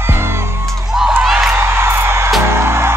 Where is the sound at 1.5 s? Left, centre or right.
Right.